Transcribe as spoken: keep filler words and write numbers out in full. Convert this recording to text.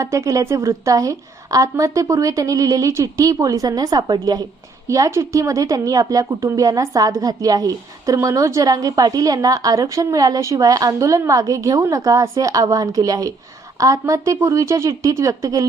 आत्महत्या केल्याचे वृत्त आहे. आत्महत्येपूर्वी त्यांनी लिहिलेली चिठ्ठी पोलिसांना सापडली आहे. या चिठ्ठीमध्ये त्यांनी आपल्या कुटुंबियांना साद घातली आहे. तर मनोज जरांगे पाटील यांना आरक्षण मिळाल्याशिवाय आंदोलन मागे घेऊ नका असे आवाहन केले आहे. आत्महत्येपूर्वीच्या चिठ्ठीत व्यक्त केलेली.